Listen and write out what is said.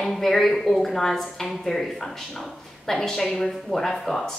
And very organized and very functional. Let me show you what I've got.